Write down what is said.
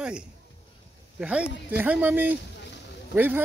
Hi. Say hi. Say hi, mommy. Wave hi.